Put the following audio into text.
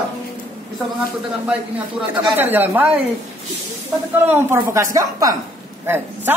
Bisa mengatur dengan baik ini aturan negara. Kita Mencari jalan baik. Tapi kalau mau memprovokasi gampang.